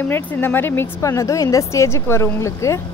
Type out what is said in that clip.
Minutes இந்த மாதிரி mix பண்ணதும் இந்த ஸ்டேஜுக்கு வரும் உங்களுக்கு.